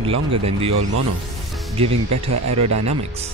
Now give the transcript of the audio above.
Longer than the Almono, giving better aerodynamics.